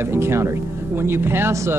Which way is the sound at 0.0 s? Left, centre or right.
Right.